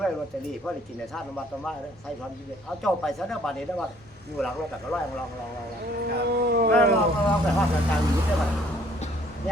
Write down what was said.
ลอตเตอรี่เพราะได้กินในท่านวัดตมาเด้อใส่ความชีวิตเอาเจ้าไปซะเด้อบัดนี้เด้อว่าอยู่หลังรถแต่ก็ลอยลองลองลองลอง ลองลองลองไปฮอดกลางๆอยู่ได้บัด